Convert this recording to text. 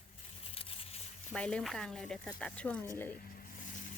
ใบเริ่มกลางแล้วเดี๋ยวจะตัดช่วงนี้เลย